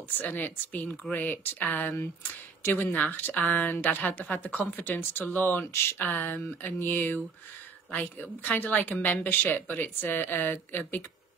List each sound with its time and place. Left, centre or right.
0.2 s a woman's voice: left